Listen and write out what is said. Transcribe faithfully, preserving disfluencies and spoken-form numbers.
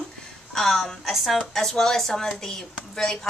Um, as, some, as well as some of the really popular.